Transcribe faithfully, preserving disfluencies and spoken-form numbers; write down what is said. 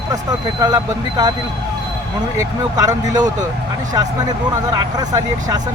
प्रस्ताव फेटाळला, बंदी काळातील म्हणून एकमेव कारण दिलं होतं आणि शासनाने दोन हजार अठरा साली एक शासन.